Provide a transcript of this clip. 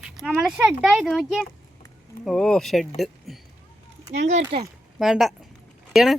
നമ്മളെ ഷെഡായത് നോക്കിയേ. ഓ, ഷെഡ്. ഞാൻ കേറട്ടെ? വേണ്ട. ചെയ്യണേ.